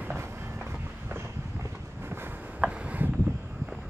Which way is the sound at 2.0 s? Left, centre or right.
Right.